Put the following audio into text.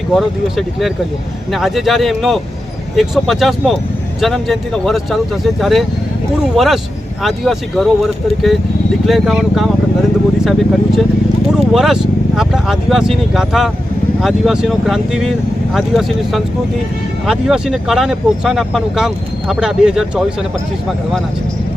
ગૌરવ દિવસે ડિક્લેર કર્યો અને આજે જ્યારે એમનો 150મો જન્મ જયંતિનો વર્ષ ચાલુ થશે ત્યારે પૂરું વર્ષ આદિવાસી ગૌરવ વર્ષ તરીકે ડિક્લેર કરવાનું કામ આપણે નરેન્દ્ર મોદી સાહેબે કર્યું છે. પૂરું વર્ષ આપણા આદિવાસીની ગાથા, આદિવાસીનો ક્રાંતિવીર, આદિવાસીની સંસ્કૃતિ, આદિવાસીની કળાને પ્રોત્સાહન આપવાનું કામ આપણે આ 2024 અને 25માં કરવાના છે.